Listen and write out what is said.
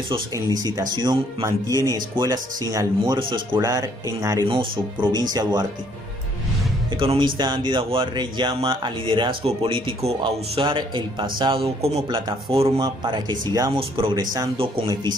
En licitación mantiene escuelas sin almuerzo escolar en Arenoso, provincia Duarte. Economista Andy Dauhajre llama al liderazgo político a usar el pasado como plataforma para que sigamos progresando con eficiencia.